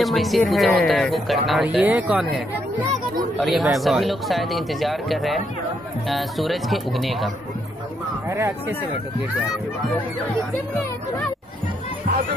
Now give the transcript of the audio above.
Basic पूजा होता है वो करना होता है। ये कौन है? और ये सभी लोग शायद इंतजार कर रहे हैं सूरज के उगने का। अरे अच्छे से बैठो, गिर जा रहे हो।